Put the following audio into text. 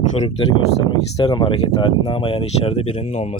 Körükleri göstermek isterdim hareket halinde ama yani içeride birinin olması.